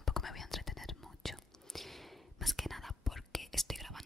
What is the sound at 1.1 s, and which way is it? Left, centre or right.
Whispering, centre.